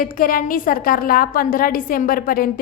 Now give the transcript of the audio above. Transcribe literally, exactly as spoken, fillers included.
शेतकऱ्यांनी सरकारला पंधरा डिसेंबरपर्यंत.